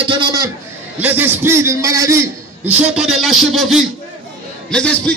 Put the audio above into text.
Maintenant même, les esprits de maladie, nous sont en train de lâcher vos vies. Les esprits